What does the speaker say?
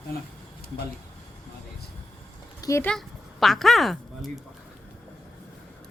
না, বালি মা দিয়েছে। কি এটা? পাখা? বালির পাখা।